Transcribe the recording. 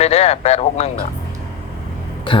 เลยเด้861น่ะ คร